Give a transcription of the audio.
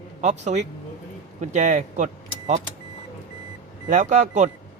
Off switch กุญแจกด off แล้วก็กด